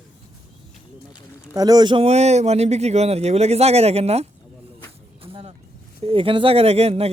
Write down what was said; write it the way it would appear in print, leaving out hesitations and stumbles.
তাহলে ওই সময় মানে বিক্রি করেন আর কি। এগুলো কি জায়গায় রাখেন না? এখানে জায়গায় রাখেন নাকি?